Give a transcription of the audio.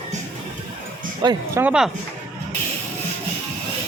Oy, saan ka ba?